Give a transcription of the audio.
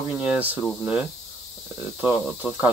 Nie jest równy. To.